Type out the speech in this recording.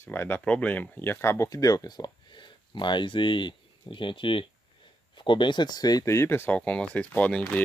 Vai dar problema. E acabou que deu, pessoal. Mas e a gente ficou bem satisfeito aí, pessoal, como vocês podem ver.